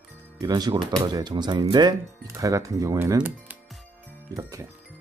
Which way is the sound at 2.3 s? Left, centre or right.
Right.